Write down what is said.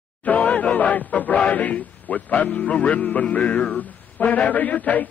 Enjoy the life of Riley with Pabst Blue Ribbon beer. Whenever you take.